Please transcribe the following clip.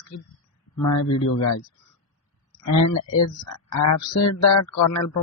Skip my video guys. And as I have said that KernelPro